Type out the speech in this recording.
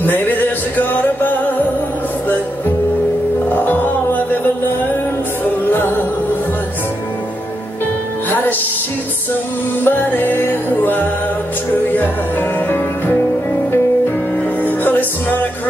Maybe there's a God above, but all I've ever learned from love was how to shoot somebody who outdrew ya. Well, it's not a